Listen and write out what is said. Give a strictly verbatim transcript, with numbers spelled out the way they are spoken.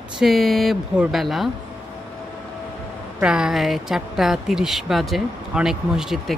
হচ্ছে ভোরবেলা, প্রায় চারটা তিরিশ বাজে। অনেক মসজিদ।